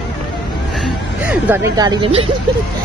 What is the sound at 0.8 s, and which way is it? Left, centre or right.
Speech, centre.